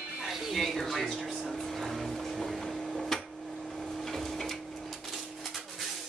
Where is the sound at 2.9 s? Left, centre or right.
Centre.